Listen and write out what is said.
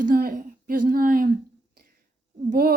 Пізнаєм. Бо.